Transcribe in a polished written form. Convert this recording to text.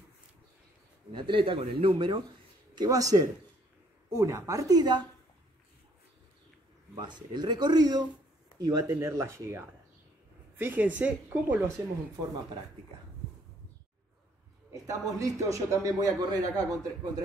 Un atleta con el número que va a ser una partida, va a ser el recorrido y va a tener la llegada. Fíjense cómo lo hacemos en forma práctica. Estamos listos, yo también voy a correr acá contra